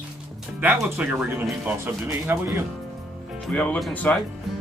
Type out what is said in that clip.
That looks like a regular meatball sub to me. How about you? Should we have a look inside?